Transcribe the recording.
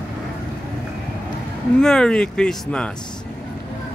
Merry Christmas!